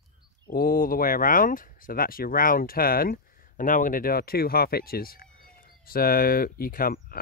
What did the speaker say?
All the way around. So that's your round turn. And now we're going to do our two half hitches. So you come